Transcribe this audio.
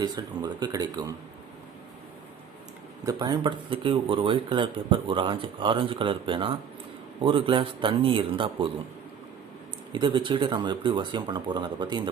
Result உங்களுக்கு கிடைக்கும். இதை பயன்படுத்துறதுக்கு ஒரு white colour paper, ஒரு ஆரஞ்சு கலர் பேனா, ஒரு கிளாஸ் தண்ணி இருந்தால் போதும். இதை வச்சுக்கிட்டு நம்ம எப்படி வசியம் பண்ண போகிறோம் அதை பற்றி இந்த